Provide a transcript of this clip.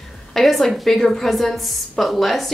I guess like bigger presents, but less.